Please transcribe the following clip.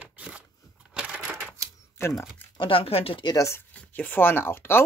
Genau. Und dann könntet ihr das hier vorne auch drauf.